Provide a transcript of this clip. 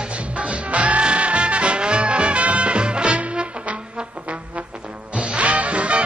(no speech)